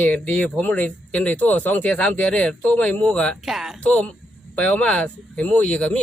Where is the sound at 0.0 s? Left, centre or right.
Left.